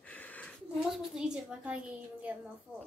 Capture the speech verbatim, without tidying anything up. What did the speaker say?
How am I supposed to eat it if I can't even get my fork?